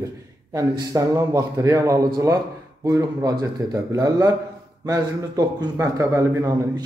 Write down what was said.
Yəni istənilən vaxt real alıcılar buyurub müraciət edə bilərlər. Mənzilimiz 9 mərtəbəli binanın.